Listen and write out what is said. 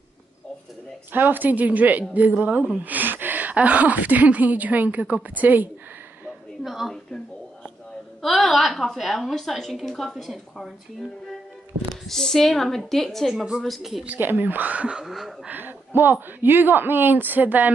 How often do you drink? How often do you drink a cup of tea? Not often. I don't like coffee. I only started drinking coffee since quarantine. Same, I'm addicted. My brother keeps getting me. Well, you got me into them.